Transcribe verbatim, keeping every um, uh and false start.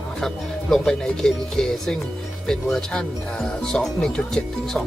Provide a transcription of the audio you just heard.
นะครับลงไปใน เค พี เค ซึ่งเป็นเวอร์ชั่นเอ่อสอง หนึ่งจุดเจ็ด ถึง